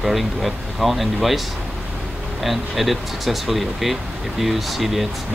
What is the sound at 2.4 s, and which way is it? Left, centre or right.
Speech, centre.